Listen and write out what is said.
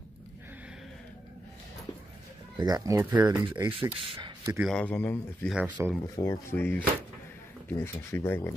They got more pair of these Asics, $50 on them. If you have sold them before, please give me some feedback. Let